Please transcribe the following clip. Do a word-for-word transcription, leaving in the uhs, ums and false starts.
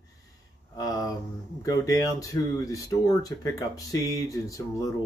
Um, go down to the store to pick up seeds and some little